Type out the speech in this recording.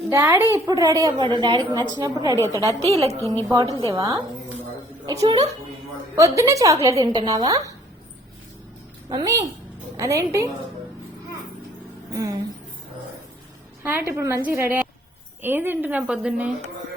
Daddy ఇప్పుడు ready అవ్వాడు, డాడీకి నచ్చినప్పుడు రెడీ అవుతాడు. అత్తి లక్కి నీ బాటిల్ తేవా? ఏ చూడు, పొద్దున్నే చాక్లెట్ తింటున్నావా మమ్మీ? అదేంటి హ్యాట్ ఇప్పుడు మంచిగా రెడీ. ఏం తింటున్నా పొద్దున్నే?